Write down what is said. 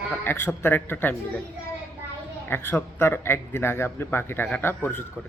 এখন এক সপ্তাহের একটা টাইম দিলেন, এক সপ্তাহের একদিন আগে আপনি বাকি টাকাটা পরিশোধ করেন।